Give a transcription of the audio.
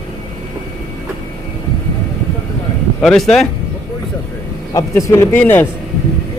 Waar is dat? Op het Philippines.